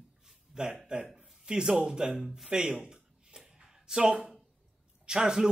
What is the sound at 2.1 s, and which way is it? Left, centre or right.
Speech, centre.